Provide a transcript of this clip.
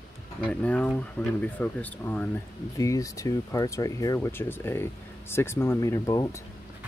Right now, we're going to be focused on these two parts right here, which is a 6mm bolt.